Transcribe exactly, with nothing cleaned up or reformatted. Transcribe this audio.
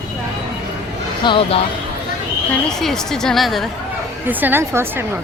ಹೌದಾ? ಕಣಿಸಿ ಎಷ್ಟು ಜನ ಇದ್ದಾರೆ. ಇದು ಜನ ಫಸ್ಟ್ ಟೈಮ್.